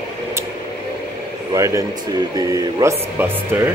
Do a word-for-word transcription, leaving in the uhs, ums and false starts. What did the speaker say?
Right into the Rust Buster.